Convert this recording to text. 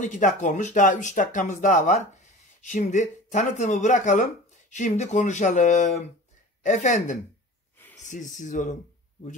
12 dakika olmuş. Daha 3 dakikamız daha var. Şimdi tanıtımı bırakalım. Şimdi konuşalım. Efendim. Siz olun.